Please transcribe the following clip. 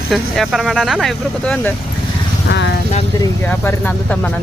ವ್ಯಾಪಾರ ಮಾಡೋಣ ನಾವಿಬ್ರು ಕುತ್ಕೊಂಡು. ನಮ್ದ್ರಿ ಈಗ ವ್ಯಾಪಾರ, ನಂದು ತಮ್ಮ.